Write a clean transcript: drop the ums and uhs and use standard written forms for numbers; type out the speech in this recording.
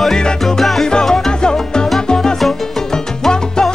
Morir en tu brazo. Dime corazón, habla corazón, ¿cuánto